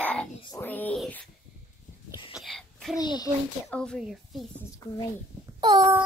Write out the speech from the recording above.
Leave. Putting a blanket over your face is great. Oh.